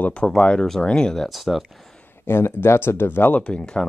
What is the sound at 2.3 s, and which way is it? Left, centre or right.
Speech, left.